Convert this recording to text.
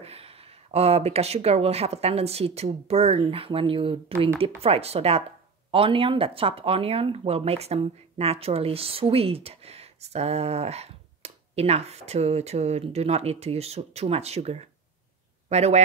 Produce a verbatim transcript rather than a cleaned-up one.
Uh, because sugar will have a tendency to burn when you're doing deep fried. So that onion, that chopped onion, will make them naturally sweet. So enough to, to do not need to use too much sugar. By the way,